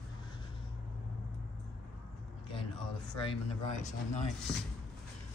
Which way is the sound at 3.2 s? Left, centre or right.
Centre.